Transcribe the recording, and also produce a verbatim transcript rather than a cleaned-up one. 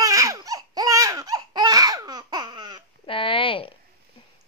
Đây.